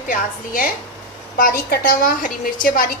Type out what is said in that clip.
प्याज लिया है बारीक कटा हुआ, हरी मिर्चें बारीक।